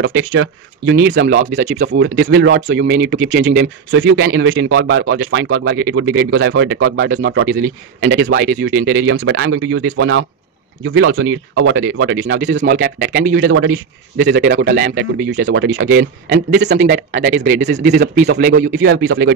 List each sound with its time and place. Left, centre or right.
0.0 s a man's voice: right
13.5 s speech: right
15.4 s a man's voice: right